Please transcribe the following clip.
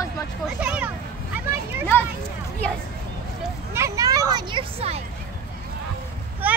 Much more stronger. I'm on your side now. Yes. Now I'm on your side.